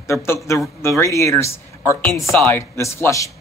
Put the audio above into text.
The radiators are inside this flush.